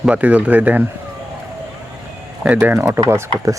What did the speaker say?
বাতি জ্বলতেছে, এই দেখেন, এই দেখেন অটো পাস করতেছে।